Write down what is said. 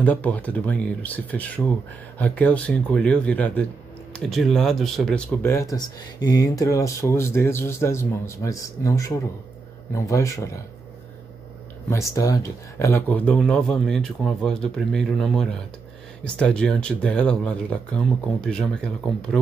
A porta do banheiro se fechou, Raquel se encolheu virada de lado sobre as cobertas e entrelaçou os dedos das mãos, mas não chorou. Não vai chorar. Mais tarde, ela acordou novamente com a voz do primeiro namorado. Está diante dela, ao lado da cama, com o pijama que ela comprou.